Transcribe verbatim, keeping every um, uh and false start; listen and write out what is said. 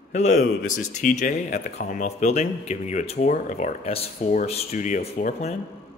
Hello, this is T J at the Commonwealth Building, giving you a tour of our S four studio floor plan.